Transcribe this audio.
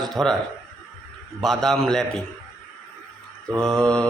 ধরার বাদাম ল্যাপিং। তো।